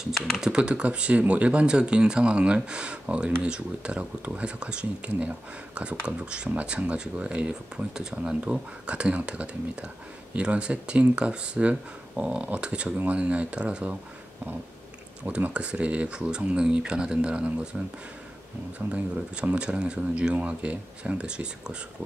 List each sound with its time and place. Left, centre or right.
0.4 s speech: centre
15.2 s speech: right